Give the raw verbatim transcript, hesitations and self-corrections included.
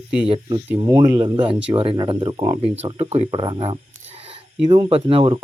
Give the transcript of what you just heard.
எட்நூற்றி மூணுலேருந்து அஞ்சு வரை நடந்திருக்கும் அப்படின்னு சொல்லிட்டு குறிப்பிட்றாங்க. இதுவும் பார்த்திங்கன்னா ஒரு.